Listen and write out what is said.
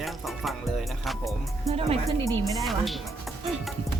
ทั้งสองฝั่งเลยนะครับผม แล้วทำไมขึ้นดีๆไม่ได้วะ